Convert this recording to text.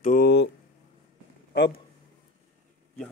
तो अब।